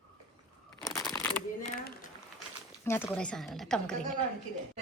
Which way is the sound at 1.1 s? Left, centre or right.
Centre.